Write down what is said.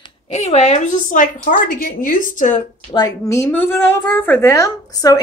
Anyway, it was just like hard to get used to like me moving over for them. So.